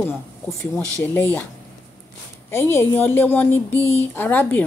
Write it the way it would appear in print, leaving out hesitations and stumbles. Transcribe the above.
Wọ́n kò fi wọ́n ṣẹlẹ́yà. Ẹ̀yin èèyàn lé wọn ní bí arábìnrin.